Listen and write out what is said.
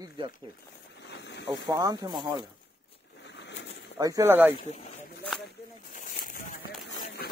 दिख जाथे और शांत है माहौल है। ऐसे लगा इसे।